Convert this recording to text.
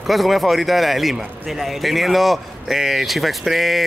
¿Cuál es tu comida favorita de la de Lima? De la de Lima. Teniendo Chifa Express,